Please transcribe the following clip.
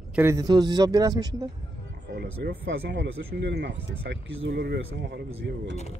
Kreditni o'zingiz olib berasizmi shunda? Xohlasa yopmasin, xohlasa shunday nima qilsin. $800 bersam oxiri bizga bo'ldi.